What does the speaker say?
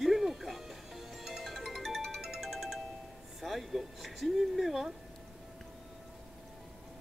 るのか。最後7人目は。